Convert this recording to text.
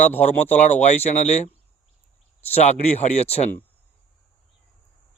ধর্মতলার Y চ্যানেলে চাকরি হারিয়েছেন।